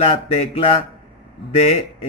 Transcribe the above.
La tecla de